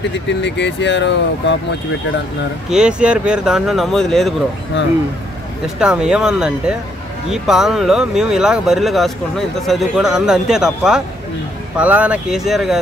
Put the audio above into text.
తిట్టింది కేసీఆర్ కోపం వచ్చి పెట్టాడు అంటున్నారు. కేసీఆర్ పేరు దాంట్లో నమోదు లేదు బ్రో. జస్ట్ ఆమె ఏమందంటే ఈ పాలనలో మేము ఇలాగ బర్రెలు కాసుకుంటున్నాం, ఇంత చదువుకొని అంది అంతే తప్ప ఫలానా కేసీఆర్ గారు.